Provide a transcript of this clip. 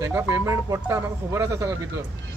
तांकां पेमेंट पडटा, म्हाका खबर आसा सगळें भितर.